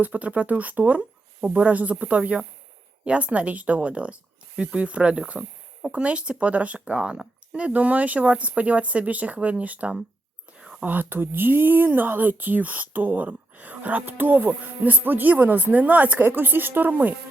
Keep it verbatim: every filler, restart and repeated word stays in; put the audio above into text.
Потрапляти у шторм? Обережно запитав я. Ясна річ, доводилось, відповів Фредріксон. У книжці «Подорож океаном». Не думаю, що варто сподіватися більше хвиль, ніж там. А тоді налетів шторм. Раптово, несподівано, зненацька, як усі шторми.